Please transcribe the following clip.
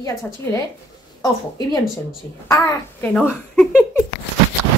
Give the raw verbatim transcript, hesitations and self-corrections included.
Chachil, ¿eh? Ojo, y bien sensi. ¡Ah, que no!